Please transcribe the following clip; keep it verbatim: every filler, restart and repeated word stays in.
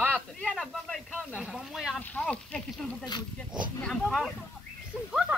लिया ना बम्बई खाओ ना। बम्बई आम खाओ। ए किशन भोग आम खाओ। किशन भोग।